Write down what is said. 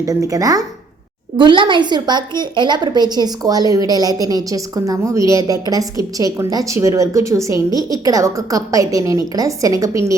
ఉంటుంది కదా. గుల్ల మైసూర్ పాక్ ఎలా ప్రిపేర్ చేసుకోవాలో వీడియోలో అయితే నేర్చేసుకుందాము. వీడియో అయితే ఎక్కడ స్కిప్ చేయకుండా చివరి వరకు చూసేయండి. ఇక్కడ ఒక కప్ అయితే నేను ఇక్కడ శనగపిండి.